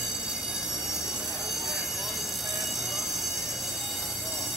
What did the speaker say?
(no speech)